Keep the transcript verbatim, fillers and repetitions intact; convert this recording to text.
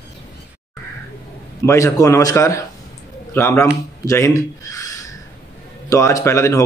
भाई सबको नमस्कार, राम राम, जय हिंद। तो आज पहला दिन हो।